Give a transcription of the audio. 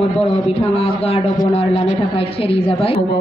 बर' बिथाङा guard of owner लानो थाखाय थियारि जाबाय।